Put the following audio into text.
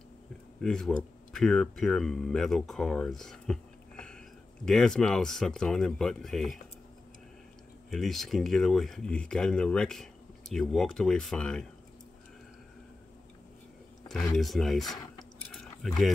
These were pure, pure metal cars. Gas miles sucked on it, but hey, at least you can get away. You got in the wreck, you walked away fine. That is nice. Again,